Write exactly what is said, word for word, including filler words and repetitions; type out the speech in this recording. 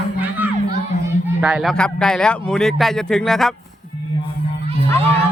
ใกล้แล้วครับใกล้แล้วหมู่นี้ใกล้จะถึงแล้วครับ